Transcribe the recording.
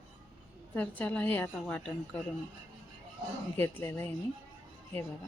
तर चला, हे आता वाटण करून घेतलेलं आहे मी. हे बघा.